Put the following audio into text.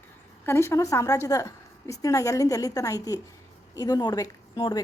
ಕನಿಷ್ಕನು ಸಾಮ್ರಾಜ್ಯದ ವಿಸ್ತೀರ್ಣ ಎಲ್ಲಿಂದ ಎಲ್ಲಿ ತನಕ ಐತಿ, ಇದು ನೋಡ್ಬೇಕು.